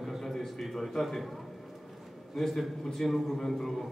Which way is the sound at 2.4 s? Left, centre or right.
Centre.